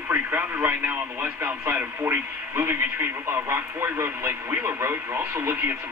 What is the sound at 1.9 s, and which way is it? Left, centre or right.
Speech, right.